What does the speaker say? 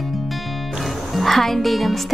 Hi అండి, నమస్తే.